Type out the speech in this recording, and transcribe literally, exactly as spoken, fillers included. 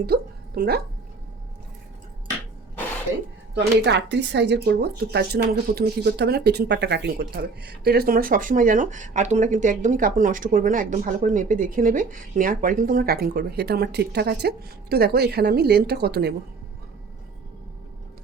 কিন্তু তোমরা। তো আমি এটা আটত্রিশ সাইজের করবো, তো তার জন্য আমাকে প্রথমে কী করতে হবে না, পেছন পাটটা কাটিং করতে হবে। তো এটা তোমরা সবসময় জানো, আর তোমরা কিন্তু একদমই কাপড় নষ্ট করবে না, একদম ভালো করে মেপে দেখে নেবে, নেওয়ার পরে কিন্তু তোমরা কাটিং করবে। এটা আমার ঠিকঠাক আছে। তো দেখো এখানে আমি লেন্থটা কত নেব।